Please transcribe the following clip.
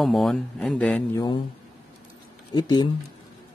Common, and then yung itim.